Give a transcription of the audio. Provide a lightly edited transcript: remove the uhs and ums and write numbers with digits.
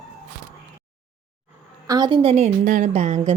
ആദ്യം തന്നെ എന്താണ് ബാങ്ക്?